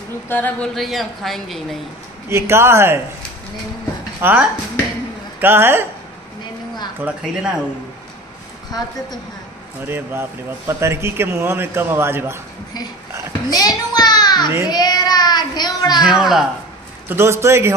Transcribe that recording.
रूपतारा बोल रही है हम खाएंगे ही नहीं। ये का है? नेनुआ। हाँ, का है? नेनुआ। थोड़ा खाई लेना हो। खाते तो हैं। अरे बाप रे बाप, पतरकी के मुंह में कम आवाज बा। नेनुआ, घेरा, घेवड़ा। घेवड़ा। तो दोस्तों ये।